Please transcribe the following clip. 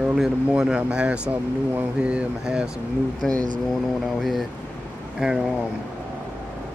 Early in the morning, I'm gonna have something new on here. I'm gonna have some new things going on out here. And